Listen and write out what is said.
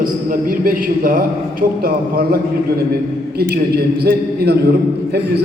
Aslında bir 5 yıl daha çok daha parlak bir dönemi geçireceğimize inanıyorum. Hepinize.